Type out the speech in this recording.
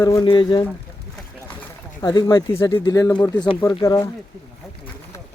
सर्व नियोजन. अधिक माहितीसाठी दिलेल्या नंबरवरती संपर्क करा.